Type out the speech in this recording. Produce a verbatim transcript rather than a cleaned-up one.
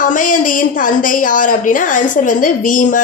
தமயந்தியின் தந்தை யார் அப்படின்னா ஆன்சர் வந்து வீமன்.